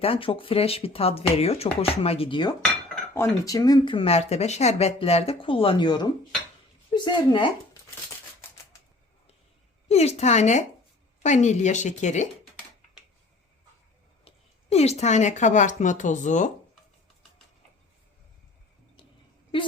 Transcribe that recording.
Çok fresh bir tat veriyor. Çok hoşuma gidiyor. Onun için mümkün mertebe şerbetlerde kullanıyorum. Üzerine bir tane vanilya şekeri, bir tane kabartma tozu,